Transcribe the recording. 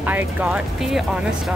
I got the Anastasia.